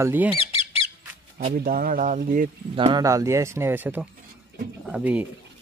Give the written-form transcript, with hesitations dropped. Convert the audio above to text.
डाल दिए, अभी दाना डाल दिया इसने। वैसे तो अभी।